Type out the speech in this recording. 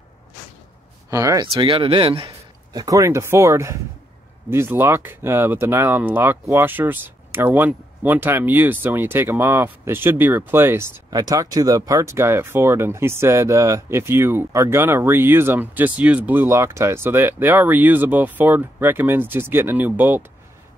All right, so we got it in. According to Ford, these lock with the nylon lock washers are one time use, so when you take them off, they should be replaced. I talked to the parts guy at Ford, and he said if you are gonna reuse them, just use blue Loctite. So they are reusable. Ford recommends just getting a new bolt.